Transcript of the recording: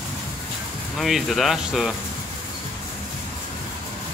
Ну, видите, да, что...